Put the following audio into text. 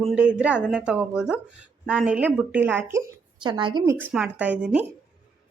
ಗುಂಡೆ ಇದ್ದರೆ ಅದನ್ನೇ ತೊಗೋಬೋದು. ನಾನಿಲ್ಲಿ ಬುಟ್ಟಿಲಿ ಹಾಕಿ ಚೆನ್ನಾಗಿ ಮಿಕ್ಸ್ ಮಾಡ್ತಾಯಿದ್ದೀನಿ.